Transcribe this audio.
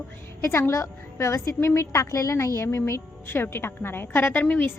हे चांगलं व्यवस्थित, मी मीठ टाकलेलं नाही आहे, मी मीठ शेवटी टाकणार आहे. खरं तर मी.